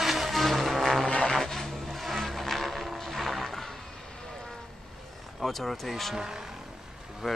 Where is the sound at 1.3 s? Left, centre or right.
Centre.